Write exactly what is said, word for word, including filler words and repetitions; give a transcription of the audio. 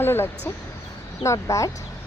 ভালো লাগছে, not bad.